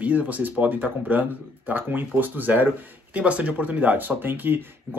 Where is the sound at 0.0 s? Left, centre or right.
Right.